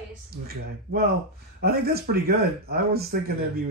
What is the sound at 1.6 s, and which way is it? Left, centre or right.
Speech, right.